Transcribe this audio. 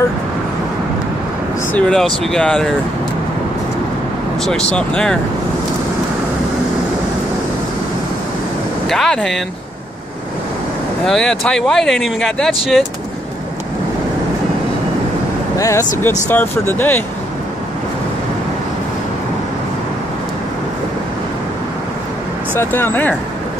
Let's see what else we got here. Looks like something there. God hand. Hell yeah, Tight White ain't even got that shit. Man, that's a good start for today. What's that down there?